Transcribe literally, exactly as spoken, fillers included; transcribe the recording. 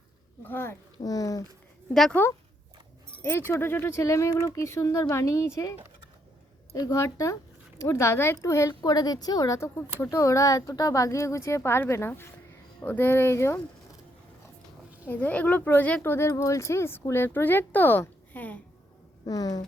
ঘর। হুম, দেখো এই ছোট ছোট ছেলে মেয়েগুলো কি সুন্দর বানিয়েছে এই ঘরটা। ওর দাদা একটু হেল্প করে দিচ্ছে, ওরা তো খুব ছোট, ওরা এতটা বাগিয়ে গুছিয়ে পারবে না। ওদের এই যে এই যে এগুলো প্রজেক্ট ওদের বলছি, স্কুলের প্রজেক্ট তো। হ্যাঁ। হুম।